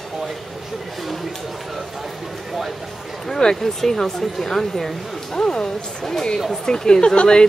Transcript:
Oh, I can see Helsinki on here. Oh, sweet. Helsinki, the